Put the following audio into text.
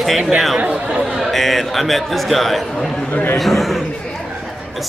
Came down and I met this guy. Okay. And